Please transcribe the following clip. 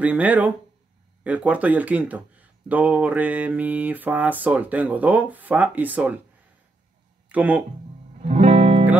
Primero, el cuarto y el quinto. Do, re, mi, fa, sol. Tengo do, fa y sol. Como